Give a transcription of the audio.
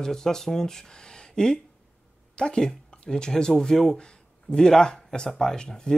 De outros assuntos. E tá aqui. A gente resolveu virar essa página.